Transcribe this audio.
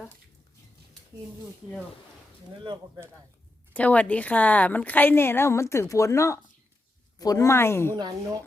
ครีมอยู่ที่โล นี่เลิกได้ สวัสดีค่ะ มันไข้แน่แล้วมันถึงฝนเนาะฝนใหม่ มื้อนั้นเนาะ